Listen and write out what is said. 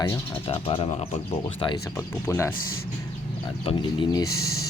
Tayo at para makapag-focus tayo sa pagpupunas at paglilinis.